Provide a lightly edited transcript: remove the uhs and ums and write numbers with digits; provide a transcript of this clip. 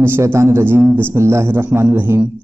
शैतानिर्रजीम, बिस्मिल्लाहिर्रहमानिर्रहीम।